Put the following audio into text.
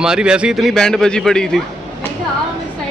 हमारी वैसे ही इतनी बैंड बजी पड़ी थी।